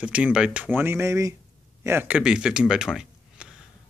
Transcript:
15 by 20 maybe? Yeah, could be 15 by 20.